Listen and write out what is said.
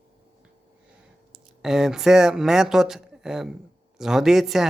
Це метод згодиться.